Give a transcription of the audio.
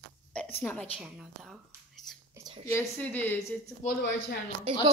It's not my channel though. It's her channel. Yes, it is. It's both of our channel. It's